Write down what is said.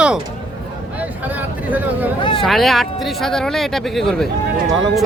38,500 হলে এটা বিক্রি করবে। ভালো।